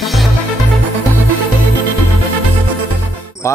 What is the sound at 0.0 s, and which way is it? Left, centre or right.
Music, centre.